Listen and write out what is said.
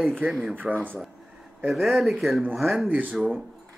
Min Fransa. Ezelikel mühendisu.